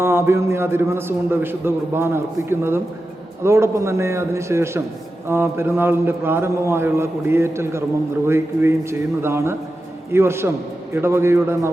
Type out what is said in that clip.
അഭിവന്ദ്യ തിരുമനസ്സുകൊണ്ട് വിശുദ്ധ കുർബാന അർപ്പിക്കുന്നതും അതോടൊപ്പം തന്നെ അതിനുശേഷം പെരുന്നാളിന്റെ പ്രാരംഭമായുള്ള കൊടിയേറ്റൽ കർമ്മം നിർവഹിക്കുകയും ചെയ്യുന്നതാണ്. ഈ വർഷം ഇടവകയുടെ